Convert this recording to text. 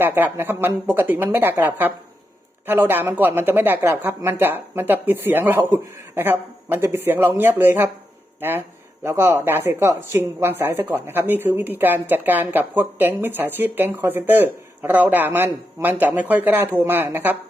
ด่ากลับนะครับ มันปกติมันไม่ด่ากลับครับ ถ้าเราด่ามันก่อนมันจะไม่ด่ากลับครับ มันจะปิดเสียงเรานะครับ มันจะปิดเสียงเราเงียบเลยครับนะแล้วก็ด่าเสร็จก็ชิงวางสายซะก่อนนะครับ นี่คือวิธีการจัดการกับพวกแก๊งมิจฉาชีพแก๊งคอลเซ็นเตอร์เราด่ามัน มันจะไม่ค่อยกล้าโทรมานะครับ